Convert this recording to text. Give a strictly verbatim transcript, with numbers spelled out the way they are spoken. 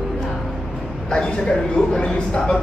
Tak, you cakap dulu, kalau you start baru.